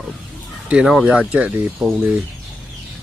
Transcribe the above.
တင်တော့ဗျာကြက်တွေပုံတွေ။